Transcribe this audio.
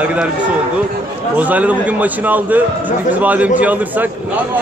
Derbisi oldu. Bozayla da bugün maçını aldı. Şimdi biz Bademci'yi alırsak.